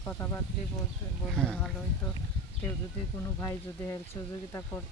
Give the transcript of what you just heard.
কথাবার্তা বলতে বললে ভালো হইতো। কেউ যদি কোনো ভাই যদি হেল্প সহযোগিতা করতো।